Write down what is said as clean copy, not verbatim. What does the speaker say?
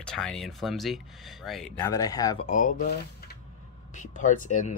Tiny and flimsy. Right, now that I have all the parts in